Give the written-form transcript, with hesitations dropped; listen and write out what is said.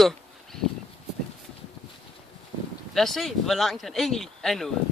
Lad os se, hvor langt han egentlig er nået.